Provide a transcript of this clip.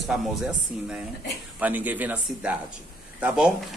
Famoso é assim, né? Pra ninguém ver na cidade, tá bom?